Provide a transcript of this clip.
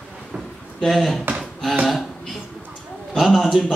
Le, Ba ma jin.